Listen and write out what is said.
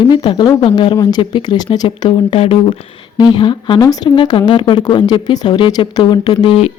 ఏమీ తగలవు బంగారం అని చెప్పి కృష్ణ చెప్తూ ఉంటాడు. నేహ అనవసరంగా కంగారు పడుకు అని చెప్పి శౌర్య చెప్తూ ఉంటుంది.